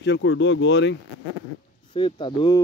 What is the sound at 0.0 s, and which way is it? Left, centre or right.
Speech, left.